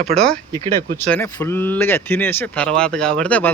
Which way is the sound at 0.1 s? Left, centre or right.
Centre.